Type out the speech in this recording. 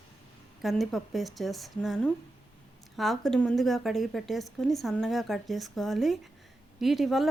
కందిపప్పు వేసి చేస్తున్నాను. ఆకుని ముందుగా కడిగి పెట్టేసుకొని సన్నగా కట్ చేసుకోవాలి. వీటి వల్ల.